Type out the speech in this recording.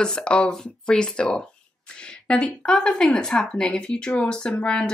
Of freeze thaw. Now the other thing that's happening, if you draw some random